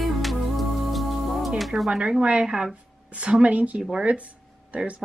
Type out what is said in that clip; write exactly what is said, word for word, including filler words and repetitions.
Okay, if you're wondering why I have so many keyboards, there's